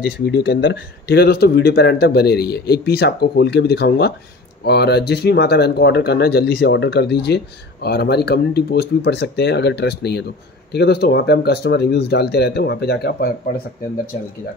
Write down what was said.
इस वीडियो के अंदर। ठीक है दोस्तों, वीडियो पर एंड तक बने रहिए। एक पीस आपको खोल के भी दिखाऊंगा और जिस भी माता बहन को ऑर्डर करना है जल्दी से ऑर्डर कर दीजिए। और हमारी कम्युनिटी पोस्ट भी पढ़ सकते हैं अगर ट्रस्ट नहीं है तो। ठीक है दोस्तों, वहाँ पे हम कस्टमर रिव्यूज़ डालते रहते हैं, वहाँ पे जाके आप पढ़ सकते हैं अंदर चैनल के जाके।